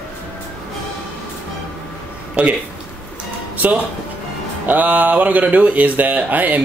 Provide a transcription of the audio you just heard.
Okay, so what I'm gonna do is that I am